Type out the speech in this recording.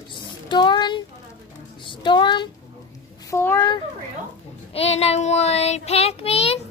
Storm 4, and I want Pac-Man.